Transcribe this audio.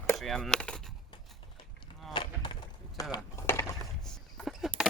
Przyjemny. No i tyle.